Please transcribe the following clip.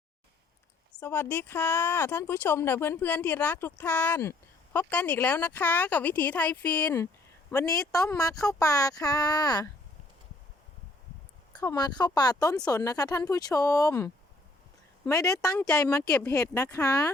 สวัสดีค่ะ ท่านผู้ชมและเพื่อนๆที่รักทุกท่าน พบกันอีกแล้วนะคะกับวิถีไทยฟิน วันนี้ต้อมมาเข้าป่าค่ะ เข้ามาเข้าป่าต้นสนนะคะ ท่านผู้ชม ไม่ได้ตั้งใจมาเก็บเห็ดนะคะ